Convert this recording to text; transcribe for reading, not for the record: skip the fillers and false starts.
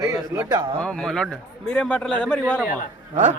మీరేం పట్టలేదా మరి ఈ వారం?